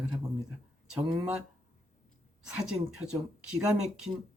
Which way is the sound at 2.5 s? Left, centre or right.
Centre.